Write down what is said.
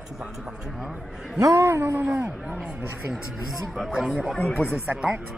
Partout, partout, partout. Non, non, non, non, non, non. Mais j'ai fait une petite visite pour prévenir où poser sa tente.